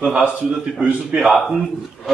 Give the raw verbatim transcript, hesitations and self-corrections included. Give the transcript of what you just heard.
Dann hast du wieder die bösen Piraten.